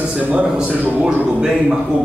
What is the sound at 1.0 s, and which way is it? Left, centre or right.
Speech, centre.